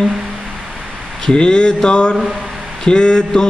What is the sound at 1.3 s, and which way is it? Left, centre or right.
Mantra, left.